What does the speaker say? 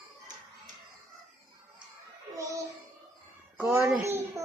कौन है?